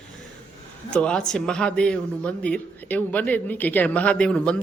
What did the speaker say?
તો આ છે મહાદેવનું મંદિર. એવું બને જ નહીં કે ક્યાંય મહાદેવનું મંદિર.